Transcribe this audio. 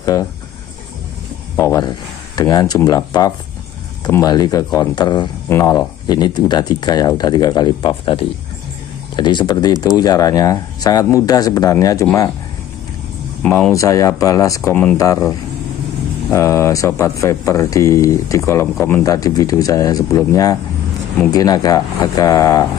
Ke power dengan jumlah puff kembali ke counter 0. Ini udah 3 ya, udah 3 kali puff tadi. Jadi seperti itu caranya, sangat mudah sebenarnya, cuma mau saya balas komentar sobat vaper di kolom komentar di video saya sebelumnya, mungkin agak